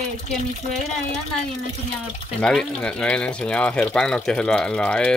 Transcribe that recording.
Que mi suegra, ella nadie le enseñaba a hacer pan, Nadie le enseñaba a hacer pan, no, que se lo ha